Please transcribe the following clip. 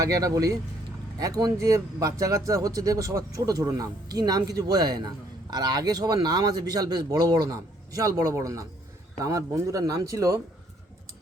আগে একটা বলি, এখন যে বাচ্চা কাচ্চা হচ্ছে দেখো সবার ছোটো ছোটো নাম, কি নাম কিছু বোঝা যায় না। আর আগে সবার নাম আছে বিশাল, বেশ বড় বড় নাম, বিশাল বড় বড় নাম। তা আমার বন্ধুটার নাম ছিল।